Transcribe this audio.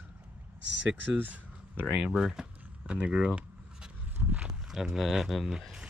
Sixes, they're amber in the grill. And then